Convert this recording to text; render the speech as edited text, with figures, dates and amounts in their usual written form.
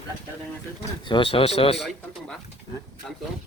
Sus, sus, sus. Samsung ba? Ha? Samsung?